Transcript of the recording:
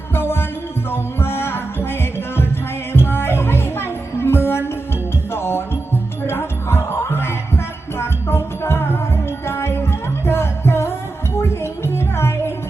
ตะวันส่งมาให้เกิดใช่ไหม เหมือนถูกสอนรับฟังแปลกนักกลับตรงกลางใจ เจอผู้หญิงที่ไหน